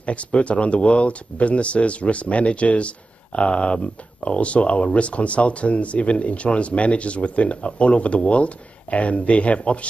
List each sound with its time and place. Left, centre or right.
0.0 s speech: left